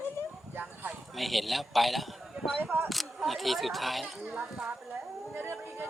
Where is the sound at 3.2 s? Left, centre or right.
Centre.